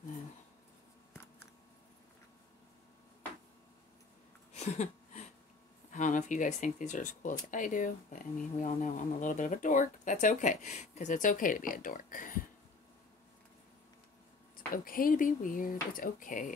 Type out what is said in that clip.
I don't know if you guys think these are as cool as I do, but I mean, we all know I'm a little bit of a dork. That's okay, because it's okay to be a dork. It's okay to be weird. It's okay.